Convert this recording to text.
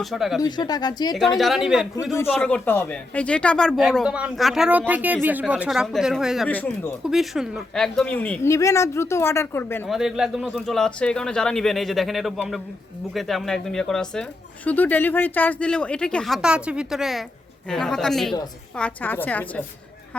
200 টাকা। 200 টাকা। যেটা এখানে যারা নিবেন খুবই দ্রুত অর্ডার করতে হবে। এই যেটা আবার বড়, একদম uncommon, একদম 18 থেকে 20 one piece একটা collection বছর আপুদের হয়ে দেখেন, খুবই যাবে। সুন্দর। খুবই সুন্দর, একদম ইউনিক। নিবেন আর দ্রুত অর্ডার করবেন। আমাদের এগুলো একদম নতুন চলে আসছে, এই কারণে যারা নিবেন, এই যে দেখেন এটা আমরা বুকেতে আমরা একদম ইয়ে করা আছে। শুধু ডেলিভারি চার্জ দিলে। এটা কি হাতা আছে ভিতরে? না হাতা নেই? ও আচ্ছা, আছে আছে।